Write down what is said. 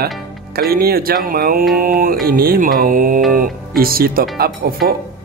Kali ini Ujang mau isi top up OVO.